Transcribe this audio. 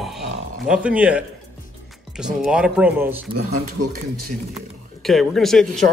Nothing yet. Just a lot of promos. The hunt will continue. Okay, we're going to save the